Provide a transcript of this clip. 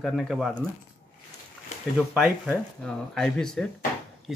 करने के बाद में ये जो पाइप है आईवी सेट।